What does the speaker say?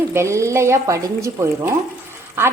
வெள்ளையாக படிஞ்சு போயிடும்.